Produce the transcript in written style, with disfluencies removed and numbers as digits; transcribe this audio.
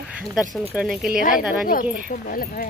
दर्शन करने के लिए राधा रानी के।